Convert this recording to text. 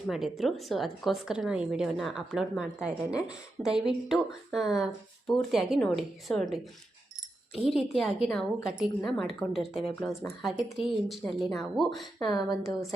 ಮಾಡಿದರು. ಸೊ ಅದಕ್ಕೋಸ್ಕರ ನಾನು ಈ ವಿಡಿಯೋನ ಅಪ್ಲೋಡ್ ಮಾಡ್ತಾ ಇದ್ದೇನೆ. ದಯವಿಟ್ಟು ಪೂರ್ತಿಯಾಗಿ ನೋಡಿ. ಸೊ ನೋಡಿ, ಈ ರೀತಿಯಾಗಿ ನಾವು ಕಟ್ಟಿಂಗ್ನ ಮಾಡ್ಕೊಂಡಿರ್ತೇವೆ ಬ್ಲೌಸ್ನ. ಹಾಗೆ 3 ಇಂಚ್ನಲ್ಲಿ ನಾವು ಒಂದು.